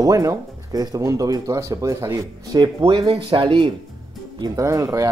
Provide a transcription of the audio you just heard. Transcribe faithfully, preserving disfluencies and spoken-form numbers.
Lo bueno es que de este mundo virtual se puede salir. ¡Se puede salir! Y entrar en el real.